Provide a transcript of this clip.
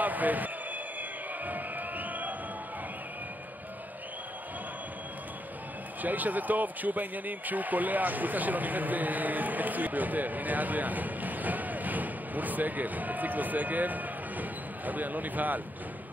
שהאיש הזה טוב כשהוא בעניינים, כשהוא קולע, הקבוצה שלו נראית מצוין ביותר. הנה אדריאן מול שגב, מציק לו שגב, אדריאן לא נבהל.